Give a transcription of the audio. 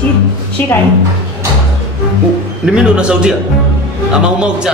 Shika hii. Ni mimi ndo unashautia? Ama umau.